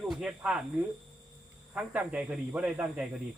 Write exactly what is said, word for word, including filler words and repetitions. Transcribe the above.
ลูกเฮ็ดพลาดหรือ ทั้งตั้งใจก็ดีบ่ได้ตั้งใจก็ดี